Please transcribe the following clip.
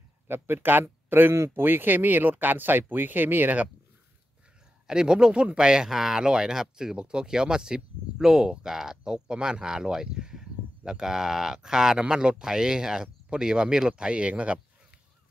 และเป็นการตรึงปุ๋ยเคมีลดการใส่ปุ๋ยเคมีนะครับ อันนี้ผมลงทุนไป500นะครับซื้อบักถั่วเขียวมา10 โลก็ตกประมาณ500แล้วก็ค่าน้ำมันรถไถพอดีว่ามีรถไถเองนะครับ